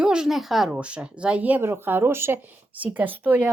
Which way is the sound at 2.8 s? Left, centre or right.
Centre.